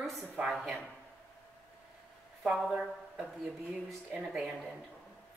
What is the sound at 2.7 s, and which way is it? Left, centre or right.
Speech, centre.